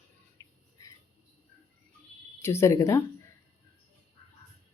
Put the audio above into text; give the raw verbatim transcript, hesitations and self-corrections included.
చూసారు కదా.